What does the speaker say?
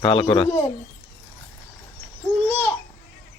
పాలకూర.